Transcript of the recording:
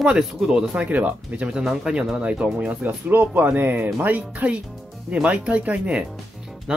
まで速度を出さなければめちゃめちゃ難関にはならないとは思いますが、スロープはね、毎回、ね、毎大会ね、